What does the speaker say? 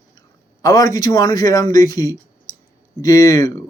আবার কিছু মানুষ এরম দেখি যে।